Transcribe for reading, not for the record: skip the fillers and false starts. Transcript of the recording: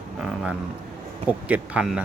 ประมาณ6-7 พันนะ